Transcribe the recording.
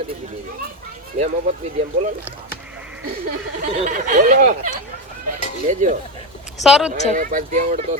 પીધી છે. મેં મફત પીધી એમ બોલો ને, બોલો લેજો. સારું જ છે. પાછી તેવડ તો.